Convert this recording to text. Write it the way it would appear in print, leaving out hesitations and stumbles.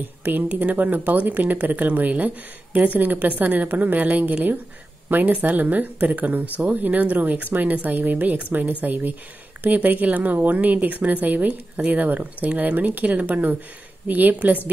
இப்போ இன்ட்டு இது என்ன பண்ணணும்? பகுதி பின்ன பெருக்கல் முறையில் என்ன சொன்னீங்க? ப்ளஸ் ஆன என்ன பண்ணணும்? மேலே இங்கேயும் மைனஸால் நம்ம பெருக்கணும். ஸோ என்ன வந்துடும்? X minus iy by x minus iy. இப்போ இங்கே பெருக்கிடலாமா? 1 into X minus ஐஒய் அதே தான் வரும், சரிங்களா? அதே மாதிரி கீழே என்ன பண்ணும்? இது ஏ ப்ளஸ் பி.